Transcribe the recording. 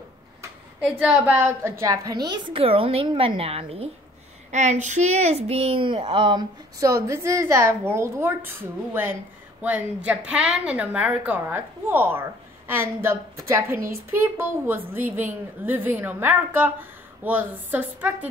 It's about a Japanese girl named Manami, and she is being, so this is at World War II when Japan and America are at war, and the Japanese people who was living in America was suspected.